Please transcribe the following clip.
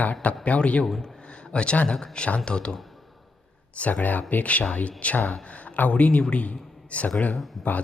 टप्प्यावर येऊन अचानक शांत होतो. सगळ्या अपेक्षा, इच्छा, आवडीनिवडी सगळं.